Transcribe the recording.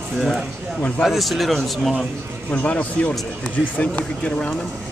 Yeah. When Votto, I just a little small. When Votto fielded it, did you think you could get around him?